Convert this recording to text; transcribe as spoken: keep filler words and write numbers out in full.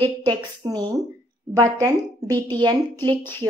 Edit text name, button B T N click here.